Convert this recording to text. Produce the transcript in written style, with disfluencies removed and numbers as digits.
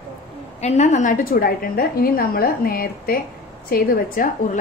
എണ്ണ നന്നായിട്ട് ചൂടായിട്ടുണ്ട്. ഇനി നമ്മൾ നേരത്തെ ചെയ്തു വെച്ച ഉരുള